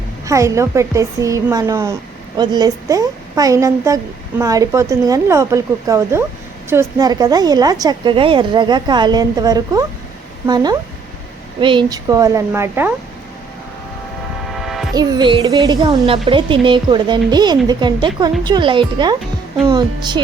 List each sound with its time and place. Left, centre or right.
0.3 s a woman's voice: centre
14.5 s music: centre
14.9 s a woman's voice: centre